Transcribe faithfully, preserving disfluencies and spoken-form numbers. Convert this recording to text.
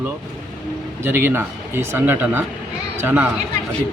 జరిగిన ఈ సంఘటన చాలా అతి.